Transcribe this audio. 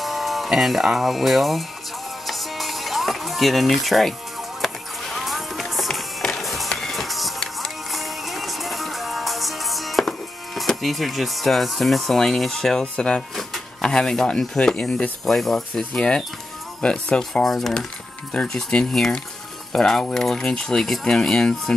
And I will get a new tray. These are just some miscellaneous shells that I haven't gotten put in display boxes yet, but so far they're just in here. But I will eventually get them in some